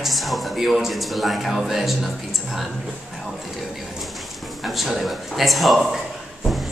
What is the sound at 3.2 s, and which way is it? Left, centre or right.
Speech, centre.